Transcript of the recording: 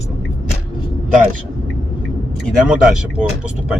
Далі. Йдемо далі по ступенькам.